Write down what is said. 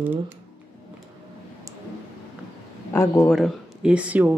Agora, esse outro.